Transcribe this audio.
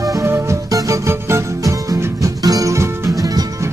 (no speech)